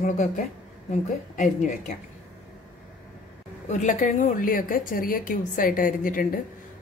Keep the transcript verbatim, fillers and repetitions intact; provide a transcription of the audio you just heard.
മുളകൊക്കെ നമുക്ക് അരിഞ്ഞു വെക്കാം. ഉരുളക്കിഴങ്ങും ഉള്ളിയൊക്കെ ചെറിയ ക്യൂബ്സായിട്ട് അരിഞ്ഞിട്ടുണ്ട്.